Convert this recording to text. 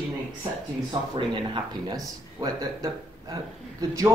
In accepting suffering and happiness, where the joy.